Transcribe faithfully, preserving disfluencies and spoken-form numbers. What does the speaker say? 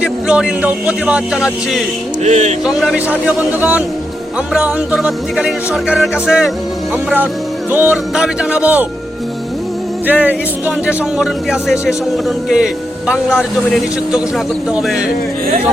তীব্র নিন্দা ও প্রতিবাদ জানাচ্ছি। সংগ্রামী সাথী ও বন্ধুগণ, আমরা অন্তর্বর্তীকালীন সরকারের কাছে আমরা জোর দাবি জানাবো যে ইসকন যে সংগঠনটি আছে, সেই সংগঠনকে বাংলার জমিনে নিষিদ্ধ ঘোষণা করতে হবে।